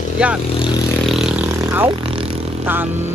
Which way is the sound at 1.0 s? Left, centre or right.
Centre.